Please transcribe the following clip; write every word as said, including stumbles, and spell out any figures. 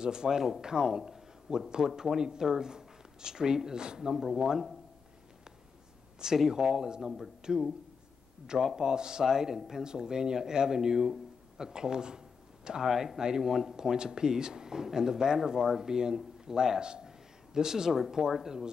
The final count would put twenty-third Street as number one, City Hall as number two, drop-off site and Pennsylvania Avenue a close tie, ninety-one points apiece, and the Vandervaart being last. This is a report that was